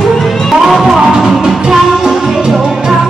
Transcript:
ขอบอกอีกครั้งให้โด่งดัง